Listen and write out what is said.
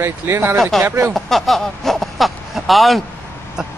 Right, Leonardo DiCaprio. And?